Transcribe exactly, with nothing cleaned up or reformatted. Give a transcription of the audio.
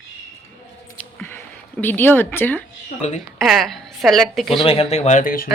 Video হচ্ছে। হ্যাঁ হ্যাঁ, স্যালাড থেকে প্রথমে এখান থেকে বাইরে থেকে শুরু।